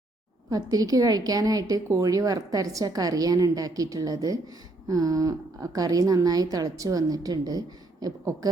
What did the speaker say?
പത്തിരിക്ക് കഴിക്കാനായിട്ട് കോഴി വറുത്തരച്ച കറിയാണ് ഉണ്ടാക്കിയിട്ടുള്ളത്. കറി നന്നായി തിളച്ച് വന്നിട്ടുണ്ട്. ഒക്കെ.